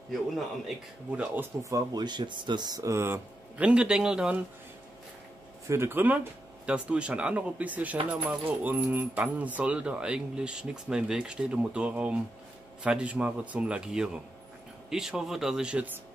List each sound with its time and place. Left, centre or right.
1.1 s speech: centre
1.4 s speech: right
1.9 s speech: right
2.8 s speech: right
3.5 s speech: centre
5.7 s speech: right
6.6 s speech: centre